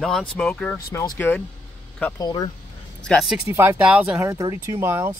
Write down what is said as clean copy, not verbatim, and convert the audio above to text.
Non-smoker, smells good. Cup holder. It's got 65,132 miles.